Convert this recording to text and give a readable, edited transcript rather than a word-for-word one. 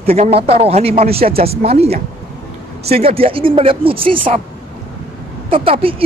Dengan mata rohani manusia jasmaninya. Sehingga dia ingin melihat mukjizat. Tetapi